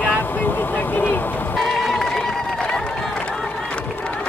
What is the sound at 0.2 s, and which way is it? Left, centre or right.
Vehicle, left.